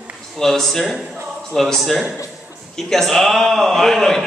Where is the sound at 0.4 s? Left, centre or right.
Centre.